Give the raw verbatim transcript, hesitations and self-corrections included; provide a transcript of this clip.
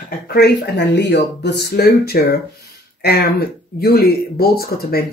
Een Kreeft en een Leo besluiten um, jullie boogschutter.